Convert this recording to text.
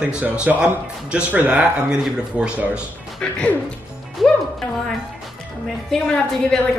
Think so. So I'm just for that, I'm gonna give it a 4 stars. Woo! I think I'm gonna have to give it like a